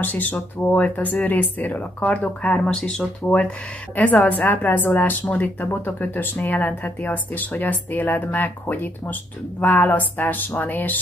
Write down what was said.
Is ott volt, az ő részéről a kardok hármas is ott volt. Ez az ábrázolásmód itt a botok ötösnél jelentheti azt is, hogy azt éled meg, hogy itt most választás van, és